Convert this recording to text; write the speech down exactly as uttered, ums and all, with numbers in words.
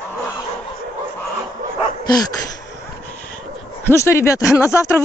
Так. Ну что, ребята, на завтра.